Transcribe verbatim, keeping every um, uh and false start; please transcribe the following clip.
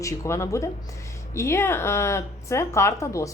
Очікувана буде. І е, це карта досвіду.